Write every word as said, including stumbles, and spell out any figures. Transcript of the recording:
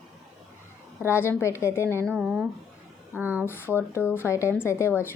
రాజంపేటకి అయితే నేను four to five times అయితే వచ్చి.